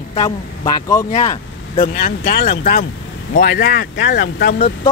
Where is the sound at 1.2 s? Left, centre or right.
Centre.